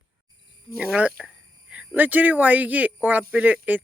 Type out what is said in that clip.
ഞങ്ങൾ ഇന്ന് ഇച്ചിരി വൈകി വളപ്പിൽ.